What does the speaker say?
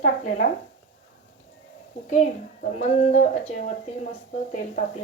टाकलेला. ओके, तर मंद आचेवरती मस्त तेल तापले.